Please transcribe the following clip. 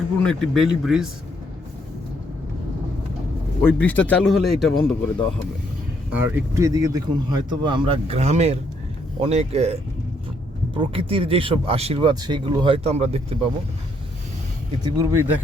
পূর্ণ একটি বেলি ব্রিজ। ওই ব্রিজটা চালু হলে এটা বন্ধ করে দেওয়া হবে। আর একটু এদিকে দেখুন, হয়তোবা আমরা গ্রামের অনেক প্রকৃতির যেসব আশীর্বাদ সেইগুলো হয়তো আমরা দেখতে পাবো। ইতিপূর্বেই দেখা।